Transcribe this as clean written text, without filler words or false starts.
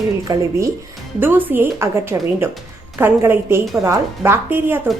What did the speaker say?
கழுவி தூசியை அகற்ற வேண்டும். கண்களை தேய்ப்பதால் பாக்டீரியா தொற்று.